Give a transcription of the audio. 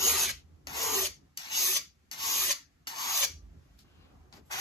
(no speech)